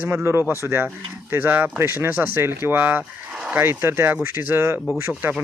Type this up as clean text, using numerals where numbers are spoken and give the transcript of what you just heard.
मधलं रोप असू द्या, त्याचा फ्रेशनेस असेल किंवा काय इतर त्या गोष्टीचं बघू शकतो आपण.